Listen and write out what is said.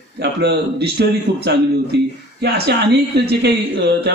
आपलं डिस्टलरी खूप चांगली होती. की अशा अनेक जे काही त्याला.